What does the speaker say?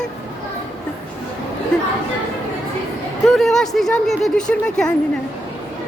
Dur yavaşlayacağım diye de düşürme kendini.